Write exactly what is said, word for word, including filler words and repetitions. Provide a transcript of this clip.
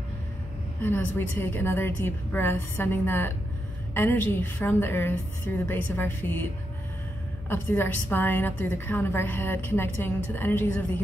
And as we take another deep breath, sending that energy from the earth through the base of our feet, up through our spine, up through the crown of our head, connecting to the energies of the